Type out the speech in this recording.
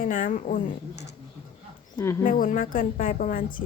น้ำอุ่น ไม่อุ่นมากเกินไปประมาณ